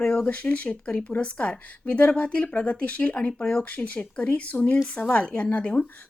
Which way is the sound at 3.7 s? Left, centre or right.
Left.